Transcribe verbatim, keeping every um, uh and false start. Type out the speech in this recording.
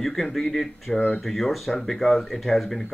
You can read it uh, to yourself because it has been.